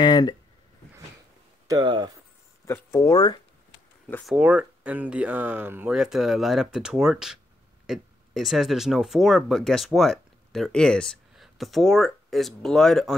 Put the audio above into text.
And the four and the where you have to light up the torch, it says there's no 4, but guess what? There is. The 4 is blood on.